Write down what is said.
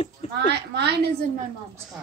Mine is in my mom's car.